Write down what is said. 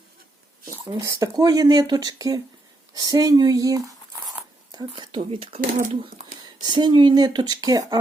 З такої ниточки, синьої, так, то відкладу, синьої ниточки.